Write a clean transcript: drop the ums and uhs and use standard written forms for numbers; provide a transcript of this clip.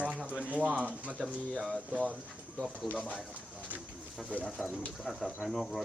ร้อนครับ เพราะว่ามันจะมีตัวประตูระบายครับ ถ้าเกิดอากาศภายนอกร้อน